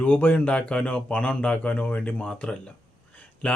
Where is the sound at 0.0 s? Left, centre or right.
Left.